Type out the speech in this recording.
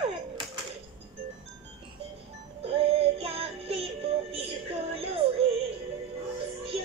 Regarde ces beaux bijoux colorés.